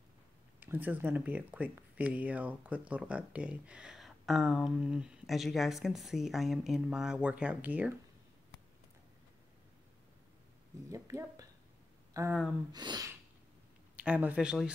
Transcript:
This is going to be a quick video, quick little update. As you guys can see, I am in my workout gear. Yep. I'm officially